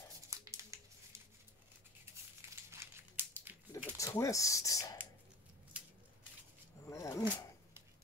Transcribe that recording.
Bit of a twist. And then